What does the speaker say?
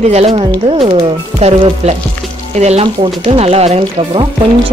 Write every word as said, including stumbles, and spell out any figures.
சிறிதளவு வந்து கருவேப்பிலை இதெல்லாம் போட்டுட்டு நல்லா வதங்கினதுக்கப்புறம் கொஞ்சம்.